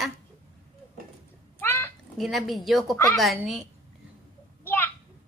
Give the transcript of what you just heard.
Gina-video ko pa gani. Yeah.